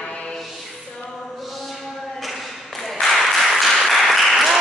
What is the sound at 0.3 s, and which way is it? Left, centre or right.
Music, centre.